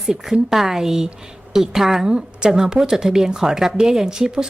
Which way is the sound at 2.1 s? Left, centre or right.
Right.